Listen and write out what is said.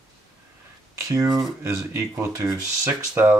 Q is equal to 6,000.